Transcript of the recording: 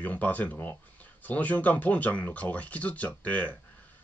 4%の。その瞬間、ポンちゃんの顔が引きつっちゃって。